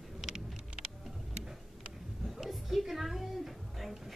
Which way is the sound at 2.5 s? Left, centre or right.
Centre.